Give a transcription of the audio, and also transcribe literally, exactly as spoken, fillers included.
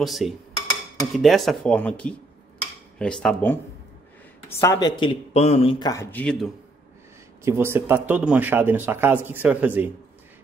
Você. Aqui dessa forma aqui, já está bom. Sabe aquele pano encardido que você tá todo manchado aí na sua casa? O que que você vai fazer?